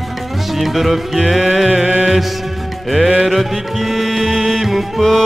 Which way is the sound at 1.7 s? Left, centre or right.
Right.